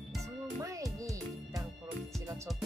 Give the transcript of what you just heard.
その前に一旦コロ吉がちょっ